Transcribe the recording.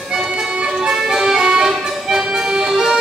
(no speech)